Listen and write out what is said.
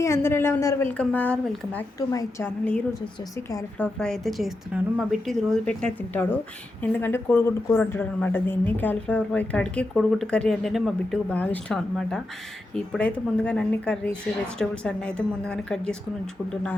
అందరూ ఎలా ఉన్నారు? Welcome back to my channel. ఈ రోజు వచ్చేసి క్యాలీఫ్లవర్ ఫ్రై అయితే చేస్తున్నాను. మా బిట్టు ఇది రోజు పెట్టినా తింటాడు, ఎందుకంటే కోడిగుడ్డు కూర అంటాడు అనమాట దీన్ని. క్యాలీఫ్లవర్ ఫ్రై కాడికి కోడిగుడ్డు కర్రీ అంటేనే మా బిట్టుకు బాగా ఇష్టం అనమాట. ఇప్పుడైతే ముందుగానే అన్ని కర్రీస్ వెజిటేబుల్స్ అన్నీ అయితే ముందుగానే కట్ చేసుకుని ఉంచుకుంటున్నాను.